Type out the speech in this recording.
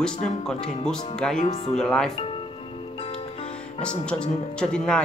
Wisdom contained books guide you through your life. Lesson 29.